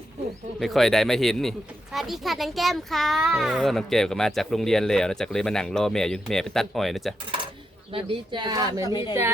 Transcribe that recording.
ไม่ค่อยได้มาเห็นนี่ สวัสดีค่ะน้องแก้มค่ะ เออน้องแก้มก็มาจากโรงเรียนแล้วนะจ๊ะก็เลยมานั่งรอแม่อยู่แม่ไปตัดอ้อยนะจ๊ะ สวัสดีจ้าแม่นี่จ้า